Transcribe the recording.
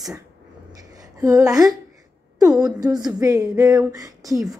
Lá todos verão que